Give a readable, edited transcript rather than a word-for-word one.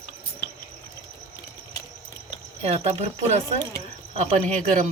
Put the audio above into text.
हे आता भरपूर असं आपण हे गरम.